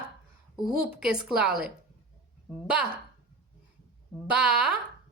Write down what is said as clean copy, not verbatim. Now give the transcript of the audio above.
Губки склали. Ба. Ба.